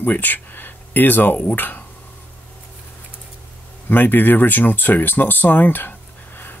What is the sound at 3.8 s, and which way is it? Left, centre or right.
Speech, left.